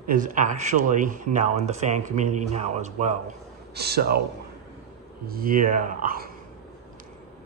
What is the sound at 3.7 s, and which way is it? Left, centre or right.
Speech, right.